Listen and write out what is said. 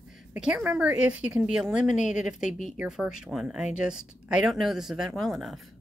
I can't remember if you can be eliminated if they beat your first one. I don't know this event well enough.